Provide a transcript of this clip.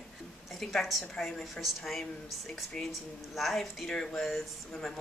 I think back to probably my first times experiencing live theater was when my